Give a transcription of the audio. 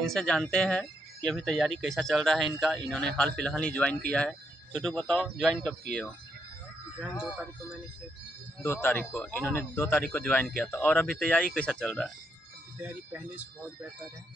इनसे जानते हैं कि अभी तैयारी कैसा चल रहा है इनका। इन्होंने हाल फिलहाल ही ज्वाइन किया है। छोटू बताओ, ज्वाइन कब किए हो? ज्वाइन 2 तारीख को मैंने किया था। 2 तारीख को इन्होंने 2 तारीख को ज्वाइन किया था। और अभी तैयारी कैसा चल रहा है? अभी तैयारी पहले से बहुत बेहतर है।